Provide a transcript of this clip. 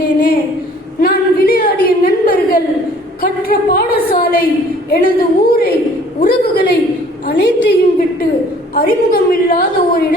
நான் விளையாடிய நண்பர்கள், கற்ற பாடசாலை, எனது ஊரை, உறவுகளை அனைத்தையும் விட்டு அறிமுகமில்லாத ஓர்.